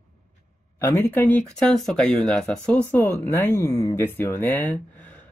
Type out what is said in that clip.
アメリカに行くチャンスとかいうのはさ、そうそうないんですよね。